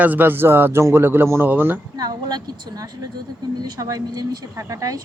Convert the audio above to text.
বা জঙ্গল এগুলো মনে হবে না? না, ওগুলা কিচ্ছু না। আসলে যৌথ ফ্যামিলি সবাই মিলেমিশে থাকাটাই।